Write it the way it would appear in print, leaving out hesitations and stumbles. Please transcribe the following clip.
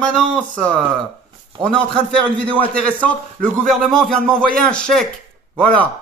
Permanence. On est en train de faire une vidéo intéressante. Le gouvernement vient de m'envoyer un chèque. Voilà.